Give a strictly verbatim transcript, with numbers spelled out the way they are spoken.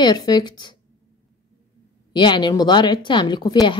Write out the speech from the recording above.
Perfect، يعني المضارع التام اللي يكون فيها.